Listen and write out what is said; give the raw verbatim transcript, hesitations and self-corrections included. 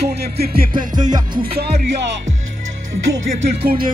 Koniem typie pędzę jak husaria. W głowie tylko nie.